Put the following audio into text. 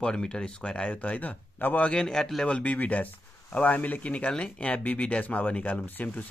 Per meter square आयो त, है त। अब again at level BB dash, अब हामीले के निकाल्ने? यहाँ बिबी ड्यासमा अब निकालौँ, सेम टु।